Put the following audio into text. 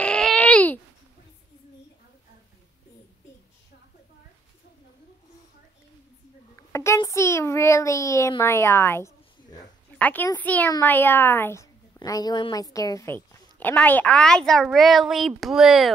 I can see really in my eye. Yeah. I can see in my eye when I do my scary face. And my eyes are really blue.